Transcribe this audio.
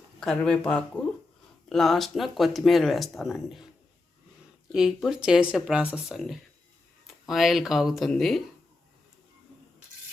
కరివేపాకు, లాస్ట్న కొత్తిమీర వేస్తానండి. ఇప్పుడు చేసే ప్రాసెస్ అండి. ఆయిల్ కాగుతుంది.